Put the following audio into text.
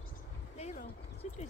لیرو چی؟